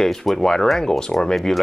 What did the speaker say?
With wider angles, or maybe you